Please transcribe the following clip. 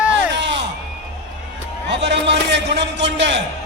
அவரை மாதிரியே குணம் கொண்ட.